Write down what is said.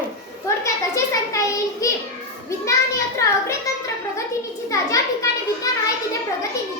थोडक्यात असे सांगता येईल की विज्ञान यत्र अग्रे तत्र प्रगती निश्चिता. ज्या ठिकाणी विज्ञान आहे तिथे प्रगती.